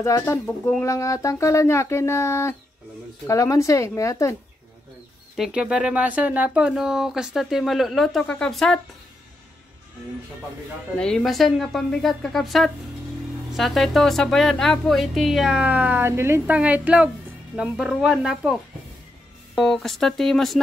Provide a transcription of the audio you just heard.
Atan, bugong lang atan kala niya kina kalamansi, mayatan. Thank you very much, Apo, no kasta ti maluluto, kakabsat. Naimasen nga pambigat, kakabsat. Sa ito sabayan, Apo, iti nilintang nga itlog. Number 1, Apo. So, kasta ti mas na.